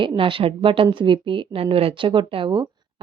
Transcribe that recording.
నా shirt buttons విప్పి నన్ను రెచ్చగొట్టావు.